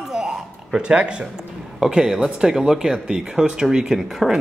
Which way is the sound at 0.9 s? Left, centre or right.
Right.